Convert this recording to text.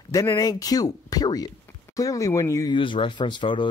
Then it ain't cute, period. Clearly, when you use reference photos,